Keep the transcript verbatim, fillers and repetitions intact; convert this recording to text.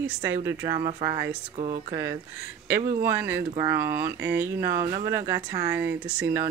Save the drama for high school, 'cause everyone is grown and, you know, nobody got time to see no.